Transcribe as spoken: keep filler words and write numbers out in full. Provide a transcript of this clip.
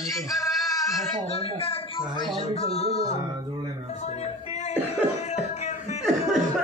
हाँ, जोड़ने में।